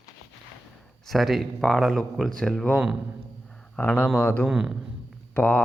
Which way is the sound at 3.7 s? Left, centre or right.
Left.